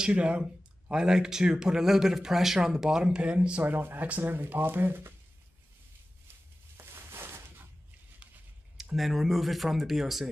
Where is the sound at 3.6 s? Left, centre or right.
Right.